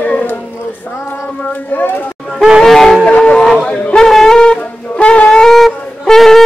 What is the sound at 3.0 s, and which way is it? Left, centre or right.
A man's voice, left.